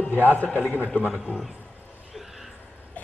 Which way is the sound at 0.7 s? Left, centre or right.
Left.